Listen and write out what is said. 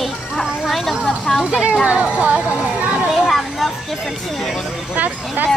Kind of the Look at her little claws on her. They have enough differences. That's